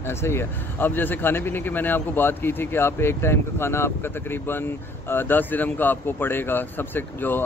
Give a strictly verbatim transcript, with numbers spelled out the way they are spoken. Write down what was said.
ऐसा ही है। अब जैसे खाने पीने की मैंने आपको बात की थी कि आप एक टाइम का खाना आपका तकरीबन दस दिरहम का आपको पड़ेगा, सबसे जो।